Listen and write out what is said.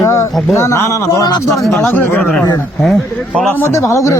না না না, ধরেন আস্তে আস্তে ভালো করে ধরেন। হ্যাঁ, মধ্যে ভালো করে।